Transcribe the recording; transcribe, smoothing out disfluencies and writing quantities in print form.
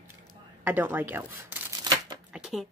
I don't like Elf. I can't.